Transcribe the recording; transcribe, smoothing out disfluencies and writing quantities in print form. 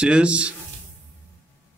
Tschüss.